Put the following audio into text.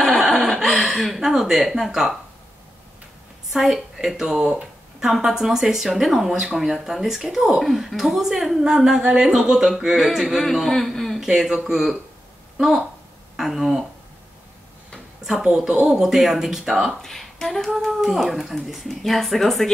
なので、なんか単発のセッションでのお申し込みだったんですけど、当然な流れのごとく自分の継続のサポートをご提案できたっていうような感じですね。いや、すごすぎ。